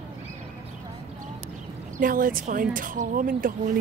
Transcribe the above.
Now let's find Tom and Donnie.